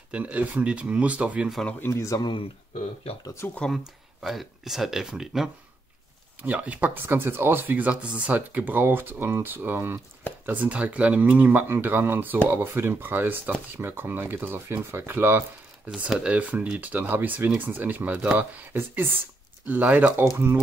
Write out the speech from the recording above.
Denn Elfenlied musste auf jeden Fall noch in die Sammlung ja, dazukommen, weil ist halt Elfenlied, ne? Ja, ich packe das Ganze jetzt aus. Wie gesagt, das ist halt gebraucht und da sind halt kleine Minimacken dran und so. Aber für den Preis dachte ich mir, komm, dann geht das auf jeden Fall klar. Es ist halt Elfenlied, dann habe ich es wenigstens endlich mal da. Es ist leider auch nur